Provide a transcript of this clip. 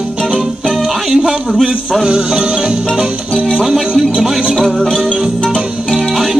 I am covered with fur, from my snoot to my spur. I'm